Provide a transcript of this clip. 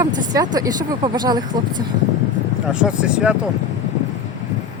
Вам це свято і що ви побажали хлопцям? А що це свято?